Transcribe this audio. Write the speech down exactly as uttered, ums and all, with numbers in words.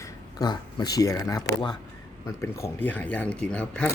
ก็มาเชียร์กันนะ เพราะว่ามันเป็นของที่หายากจริงนะครับถ้า